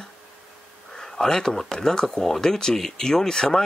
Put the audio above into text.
あれと思って、なんかこう出口異様に狭い。